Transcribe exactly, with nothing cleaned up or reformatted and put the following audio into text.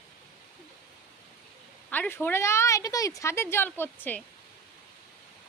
আর সরে যা, এটা তো ছাদের জল পড়ছে।